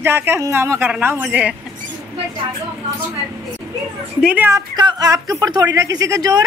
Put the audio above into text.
जाके हंगामा करना मुझे। दीदी आपके ऊपर थोड़ी ना किसी का जोर।